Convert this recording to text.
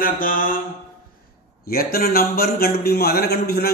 அர்த்தம்? எத்தனை நம்பர்னு கண்டுபிடிக்கணுமோ அதானே கண்டுபிடிச்சு சொன்னாங்க.